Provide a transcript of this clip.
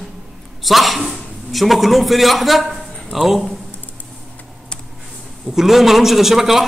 صح؟ مش هما كلهم في area واحدة اهو، وكلهم ما لهمش غير شبكة واحدة.